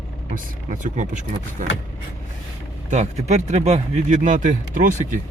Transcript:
Ось на цю кнопочку натискаємо. Так, тепер треба від'єднати тросики.